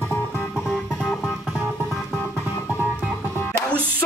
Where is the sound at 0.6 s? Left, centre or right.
Centre.